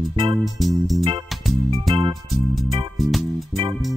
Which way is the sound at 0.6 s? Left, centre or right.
Centre.